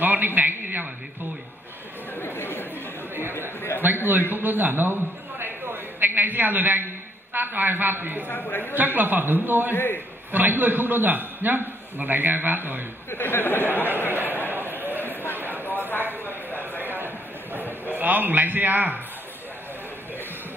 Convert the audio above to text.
Nó định đánh thì em bảo thế thôi. Đánh người không đơn giản đâu. Đánh lái xe rồi anh tát cho hai phát thì chắc là phản ứng thôi. Còn đánh người không đơn giản nhá. Nó đánh hai phát rồi. Không, lái xe.